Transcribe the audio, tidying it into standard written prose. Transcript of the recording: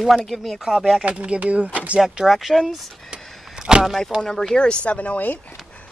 You want to give me a call back, I can give you exact directions. My phone number here is 708.